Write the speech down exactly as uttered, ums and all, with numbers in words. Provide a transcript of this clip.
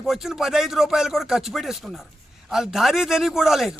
వచ్చిన పదహైదు రూపాయలు కూడా ఖర్చు పెట్టేసుకున్నారు. వాళ్ళ దారి దని కూడా లేదు.